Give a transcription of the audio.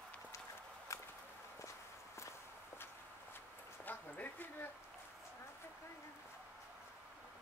Ach, dan ligt hij weer.